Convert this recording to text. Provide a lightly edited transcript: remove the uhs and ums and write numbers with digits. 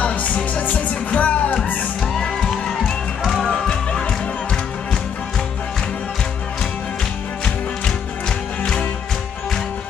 5, 6, let's see some crabs.